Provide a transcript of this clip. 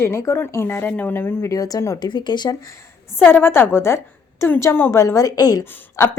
जेणेकरून येणाऱ्या नवनवीन व्हिडिओचं नोटिफिकेशन सर्वात अगोदर तुमच्या मोबाईलवर येईल.